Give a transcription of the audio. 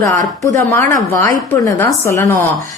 அற்புதமான வாய்ப்புன்னு தான் சொல்லணும்.